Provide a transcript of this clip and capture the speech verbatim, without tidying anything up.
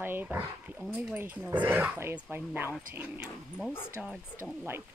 Play, but the only way he knows how to play is by mounting, and most dogs don't like